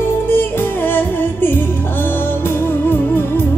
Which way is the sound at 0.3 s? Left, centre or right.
Left.